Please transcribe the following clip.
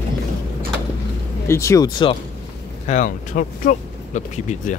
175次哦，太阳超重的皮皮这样。